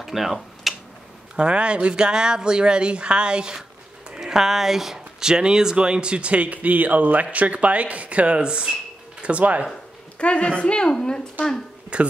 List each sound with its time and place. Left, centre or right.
0.0 s a sound: centre
1.3 s speech: centre
9.2 s speech: right
10.1 s speech: left
11.9 s speech: right